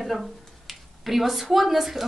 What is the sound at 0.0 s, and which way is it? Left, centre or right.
A woman's voice, centre.